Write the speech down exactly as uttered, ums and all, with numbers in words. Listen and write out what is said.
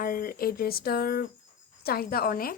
আর এই ড্রেসটার চাহিদা অনেক।